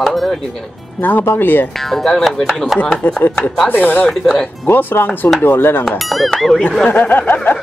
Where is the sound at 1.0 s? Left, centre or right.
Left.